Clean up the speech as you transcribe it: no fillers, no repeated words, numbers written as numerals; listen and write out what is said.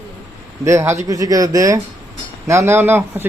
দে, হাসি খুশি করে দে। নাও নাও নাও, হাসি।